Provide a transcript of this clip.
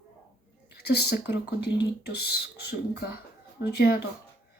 Chcę se krokodilitos skrzynka. Gdzie to?